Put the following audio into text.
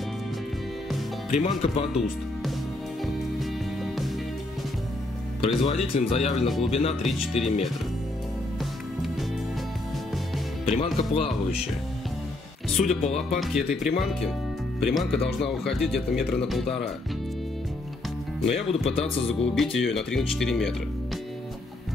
Приманка под уст. Производителем заявлена глубина 3-4 метра. Приманка плавающая. Судя по лопатке этой приманки, приманка должна уходить где-то метра на полтора. Но я буду пытаться заглубить ее на 3-4 метра.